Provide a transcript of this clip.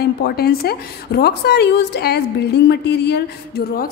Importance है। Rocks are used as building material. जो rocks